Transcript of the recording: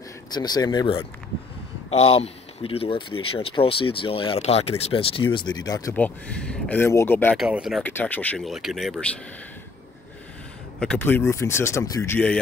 It's in the same neighborhood. We do the work for the insurance proceeds. The only out-of-pocket expense to you is the deductible. And then we'll go back on with an architectural shingle like your neighbors. A complete roofing system through GAF.